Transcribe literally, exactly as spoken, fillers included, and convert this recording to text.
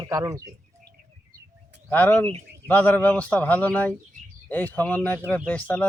কারণ কি? কারণ বাজার ব্যবস্থা ভালো নাই, এই সমন্বয়করা দেশ চালা।